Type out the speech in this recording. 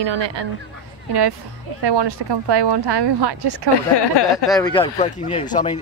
On it, and you know, if they want us to come play one time, we might just come. There we go, breaking news. I mean,